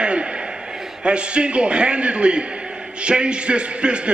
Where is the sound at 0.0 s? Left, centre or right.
Right.